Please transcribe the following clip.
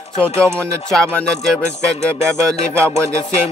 So don't wanna try on the disrespect, the better believe I want the same.